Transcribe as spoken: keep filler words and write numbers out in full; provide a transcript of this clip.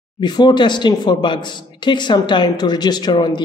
Before testing for bugs, take some time to register on the